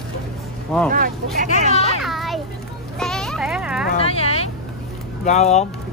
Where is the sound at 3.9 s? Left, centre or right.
Left.